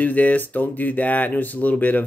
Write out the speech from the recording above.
Do this, don't do that. And it was a little bit of